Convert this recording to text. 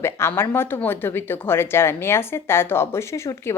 আমার মতো মধ্যবিত্ত ঘরে যারা মেয়ে আছে তারা তো অবশ্যই শুটকি।